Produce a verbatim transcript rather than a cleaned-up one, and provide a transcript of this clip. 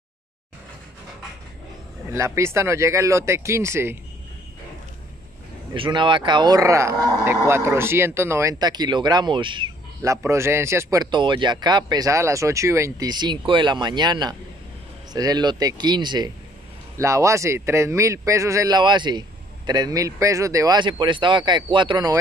En la pista nos llega el lote quince. Es una vaca horra de cuatrocientos noventa kilogramos. La procedencia es Puerto Boyacá, pesada a las ocho y veinticinco de la mañana. Este es el lote quince. La base, tres mil pesos es la base. tres mil pesos de base por esta vaca de cuatrocientos noventa.